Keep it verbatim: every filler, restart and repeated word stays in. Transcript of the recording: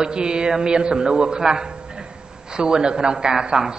ជាមានសំណួរខ្លះសួរនៅក្នុងការសង្